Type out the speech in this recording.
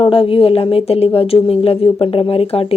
View எல்லாமே தெளிவாக ஜூமிங்கில் view பண்ணுற மாதிரி காட்டி.